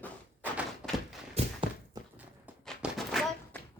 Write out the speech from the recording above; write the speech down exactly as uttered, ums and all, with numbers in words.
Bak.